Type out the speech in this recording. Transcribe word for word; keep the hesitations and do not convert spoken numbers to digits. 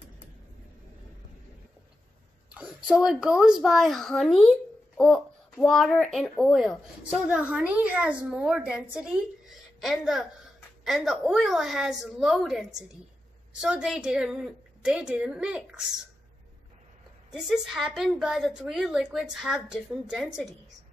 So it goes by honey or water and oil. So the honey has more density and the and the oil has low density. So they didn't they didn't mix. This has happened by the three liquids have different densities.